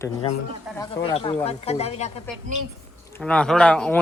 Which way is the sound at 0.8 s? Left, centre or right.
Centre.